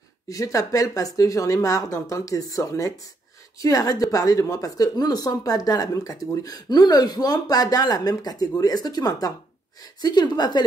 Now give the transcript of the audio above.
Je t'appelle parce que j'en ai marre d'entendre tes sornettes. Tu arrêtes de parler de moi parce que nous ne sommes pas dans la même catégorie. Nous ne jouons pas dans la même catégorie. Est-ce que tu m'entends? Si tu ne peux pas faire